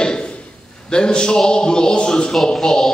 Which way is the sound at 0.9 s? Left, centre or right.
Left.